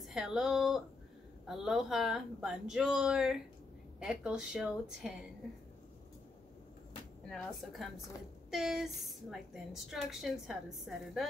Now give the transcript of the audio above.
Hello, aloha, bonjour, Echo Show 10. And it also comes with this, like the instructions, how to set it up.